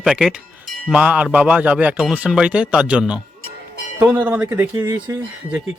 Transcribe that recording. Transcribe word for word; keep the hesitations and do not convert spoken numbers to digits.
Packet মা আর বাবা যাবে একটা অনুষ্ঠান বাড়িতে, তার জন্য। তো বন্ধুরা, তোমাদেরকে দেখিয়ে দিয়েছি যে কি।